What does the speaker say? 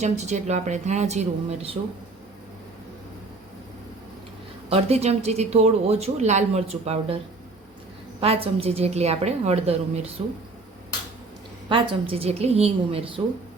ચમચી જેટલું આપણે ધાણા જીરું ઉમેરશું. અડધી ચમચીથી થોડું ઓછું લાલ મરચું પાવડર. 5 ચમચી જેટલી આપણે હળદર ઉમેરશું. 5 ચમચી જેટલી હિંગ ઉમેરશું.